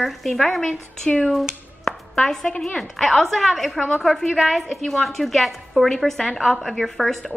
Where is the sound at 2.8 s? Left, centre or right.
Centre.